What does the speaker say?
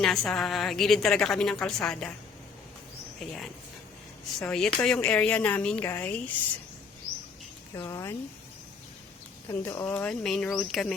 Nasa gilid talaga kami ng kalsada. Ayan. So, ito yung area namin, guys. Yon. Hanggang doon, main road kami.